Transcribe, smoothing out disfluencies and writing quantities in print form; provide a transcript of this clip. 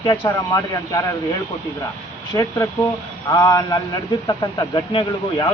ಅತ್ಯಾಚಾರ ಮಾಡ್ರಿ ಅಂತ ಯಾರಾದರೂ ಹೇಳ್ಕೊಟ್ಟಿದ್ರ? ಕ್ಷೇತ್ರಕ್ಕೂ ಅಲ್ಲಿ ನಡೆದಿರ್ತಕ್ಕಂಥ ಘಟನೆಗಳಿಗೂ ಯಾವ.